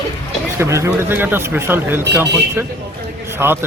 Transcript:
আজকে মিউনিসিপ্যালিটি থেকে একটা special health camp হচ্ছে 7।